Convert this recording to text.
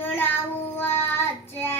उवाच।